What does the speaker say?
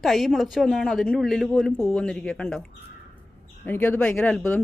തൈ മുളച്ച് വന്നതാണ്, അതിന്റെ ഉള്ളിൽ പോലും പൂ വന്നിരിക്കുക കണ്ടോ. എനിക്കത് ഭയങ്കര അത്ഭുതം.